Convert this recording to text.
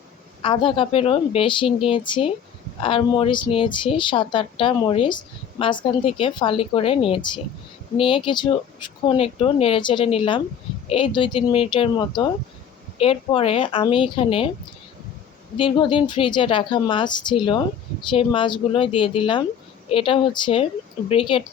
আধা কাপেরও বেশি নিয়েছি। আর মরিচ নিয়েছি 7-8টা মরিচ, মাঝখান থেকে ফালি করে নিয়েছি। নিয়ে কিছুক্ষণ একটু নেড়েচেড়ে নিলাম, এই 2-3 মিনিটের মতো। এরপরে আমি এখানে দীর্ঘদিন ফ্রিজে রাখা মাছ ছিল, সেই মাছগুলোই দিয়ে দিলাম। এটা হচ্ছে ব্রিকেট।